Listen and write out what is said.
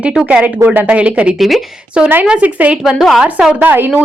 22 carat gold ಅಂತ ಹೇಳಿ ಕರಿತೀವಿ. ಸೊ 916 ರೇಟ್ ಬಂದು 6500.